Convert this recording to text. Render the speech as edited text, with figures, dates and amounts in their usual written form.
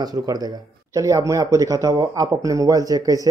शुरू कर देगा। चलिए अब मैं आपको दिखाता हूँ आप अपने मोबाइल से कैसे।